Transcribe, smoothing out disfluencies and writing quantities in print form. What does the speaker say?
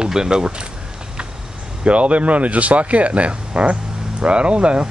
Bend over. Got all them running just like that now. All right, right on down.